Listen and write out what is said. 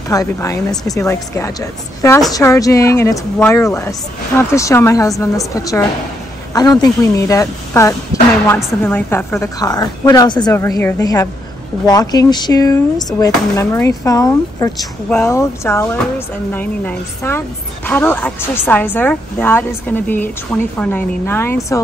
Probably be buying this because he likes gadgets. Fast charging, and it's wireless. I'll have to show my husband this picture. I don't think we need it, but he might want something like that for the car. What else is over here? They have walking shoes with memory foam for $12.99. Pedal exerciser, that is going to be $24.99. So a